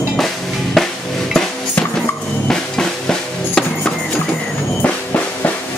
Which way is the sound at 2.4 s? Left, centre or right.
Centre.